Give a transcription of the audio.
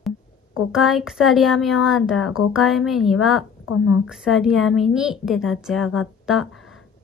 5回鎖編みを編んだ5回目には、この鎖編み2で立ち上がった。